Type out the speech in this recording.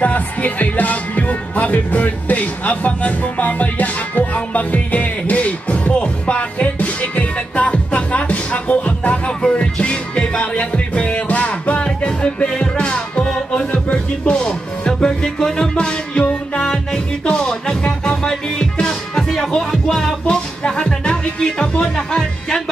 Dusky, I love you. Happy birthday. Abangan mo mamaya ako ang magiyehey. Oh, bakit ikay nagtataka? Ako ang naka-virgin kay Marian Rivera. Marian Rivera, oo na virgin mo. Na virgin ko naman yung nanay nito. Nagkakamali ka kasi ako ang gwapo. Lahat na nakikita mo, lahat yan.